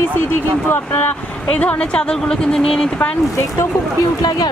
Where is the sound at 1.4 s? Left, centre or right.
Left.